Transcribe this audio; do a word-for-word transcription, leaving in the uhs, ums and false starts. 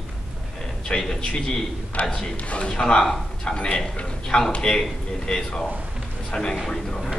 저희들 취지랄지 또는 현황, 장래, 그 향후 계획에 대해서 설명해 올리도록 하겠습니다.